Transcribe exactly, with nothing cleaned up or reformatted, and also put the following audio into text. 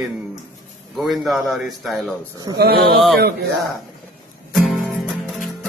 In Govinda Alari style also. Oh, okay, okay. Yeah.